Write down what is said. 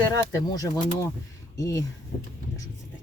Може, воно і. Та що це таке?